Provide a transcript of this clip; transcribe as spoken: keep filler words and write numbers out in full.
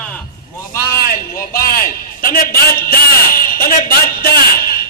Mobile, mobile. તમે બધા તમે બધા.